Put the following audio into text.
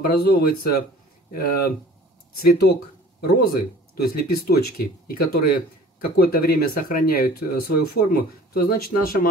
Образовывается цветок розы, то есть лепесточки, и которые какое-то время сохраняют свою форму, то значит наша